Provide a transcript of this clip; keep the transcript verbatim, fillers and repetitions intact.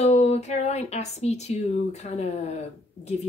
So Caroline asked me to kind of give you